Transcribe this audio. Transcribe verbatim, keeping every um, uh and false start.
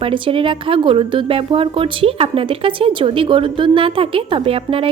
টেম্পারেচারে রাখা গরুর দুধ ব্যবহার করছি। আপনাদের কাছে যদি গরুর দুধ না থাকে, তবে আপনারা